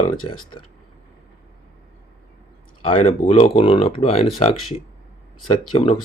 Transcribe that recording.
చేస్తారు. ఆయన భూలోకంలో ఉన్నప్పుడు ఆయన సాక్షి, సత్యమునకు.